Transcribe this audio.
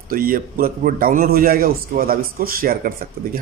तो ये पूरा पूरा डाउनलोड हो जाएगा। उसके बाद आप इसको शेयर कर सकते हो। देखिए।